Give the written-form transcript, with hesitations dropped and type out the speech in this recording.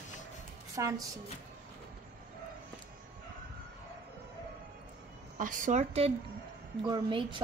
Fancy. Assorted gourmet.